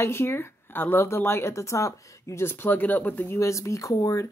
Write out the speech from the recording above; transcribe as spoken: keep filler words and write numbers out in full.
Right here, I love the light at the top. You just plug it up with the U S B cord.